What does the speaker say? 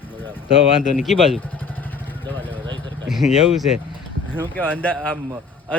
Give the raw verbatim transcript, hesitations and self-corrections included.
તો વાંધો નહીં. કી બાજુ? દવા લેવા જાય સરકાર. એવું છે. હું કે અંદા આમ.